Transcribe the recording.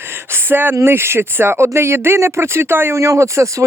Все нищиться. Одне єдине процвітає у нього — це своє.